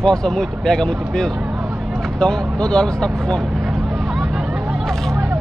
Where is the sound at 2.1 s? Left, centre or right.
Centre.